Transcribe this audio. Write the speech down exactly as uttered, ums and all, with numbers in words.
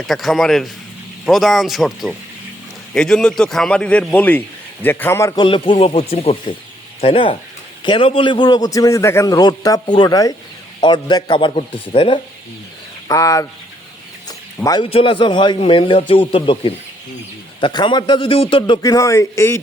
একটা খামারের প্রধান শর্ত। এই জন্য তো খামারিদের বলি যে খামার করলে পূর্ব পশ্চিম করতে, তাই না? কেন বলি পূর্ব পশ্চিমে? যে দেখেন রোডটা পুরোটাই অর্ধেক কাভার করতেছে, তাই না? আর বায়ু চলাচল হয় মেনলি হচ্ছে উত্তর দক্ষিণ। তা খামারটা যদি উত্তর দক্ষিণ হয়, এই।